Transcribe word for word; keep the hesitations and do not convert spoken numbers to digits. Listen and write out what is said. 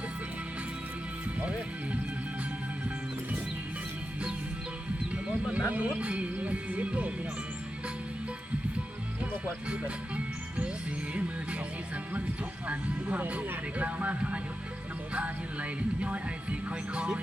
เอาเลย มันตัดหลุด สิบโลพี่น้อง มันบ่ควรที่แบบ สีมือที่สีสันวันสุขอันความสุขได้กล่าวมาหาหยดน้ำตาที่ไหลลิ้นย้อยไอสิค่อยๆ